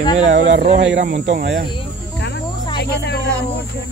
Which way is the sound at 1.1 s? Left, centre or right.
Right.